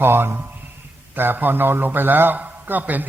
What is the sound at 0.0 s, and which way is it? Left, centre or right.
A man's voice, right.